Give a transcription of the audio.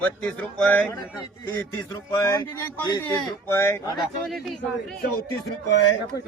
32 रुपये, 33 रुपये, 33 रुपये, 34 रुपये.